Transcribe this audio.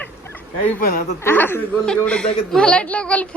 काही पण आता तो इथे गोल एवढ्या जागेत. मला वाटलं गोल.